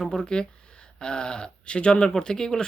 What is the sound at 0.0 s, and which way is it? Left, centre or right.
Speech, centre.